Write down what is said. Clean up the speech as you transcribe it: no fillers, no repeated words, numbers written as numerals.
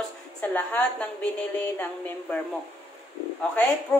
Sa lahat ng binili ng member mo. Okay?